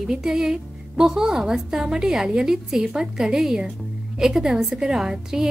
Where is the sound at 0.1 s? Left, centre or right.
Centre.